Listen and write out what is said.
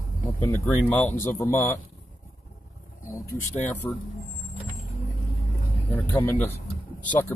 Up in the Green Mountains of Vermont, going through Stamford. Gonna come into Sucker